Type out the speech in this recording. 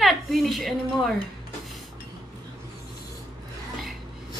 Not finish anymore.